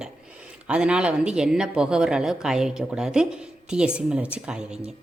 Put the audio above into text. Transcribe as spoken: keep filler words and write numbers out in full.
அதனால் வந்து எண்ணெய் புகை வர்ற அளவு காய வைக்கக்கூடாது. தீயை சிம்மில் வச்சு காய வைங்க.